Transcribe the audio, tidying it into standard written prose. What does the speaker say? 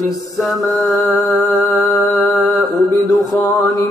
السماء بدخان.